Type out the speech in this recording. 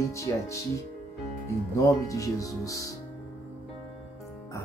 A Ti, em nome de Jesus.